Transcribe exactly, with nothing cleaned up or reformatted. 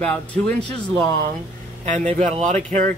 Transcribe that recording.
About two inches long, and they've got a lot of character.